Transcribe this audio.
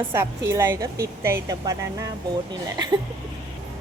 ศัพท์ทีไรก็ติดใจแต่ banana boat นี่แหละ